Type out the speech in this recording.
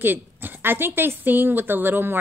I think they sing with a little more